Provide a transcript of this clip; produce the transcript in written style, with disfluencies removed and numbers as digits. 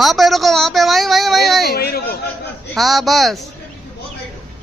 वहाँ पे रुको, वहाँ पे, वहीं वहीं वहीं वहीं। हाँ बस।